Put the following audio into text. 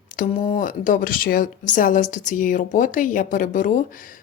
Тому добре, що я взялась до цієї роботи, я переберу.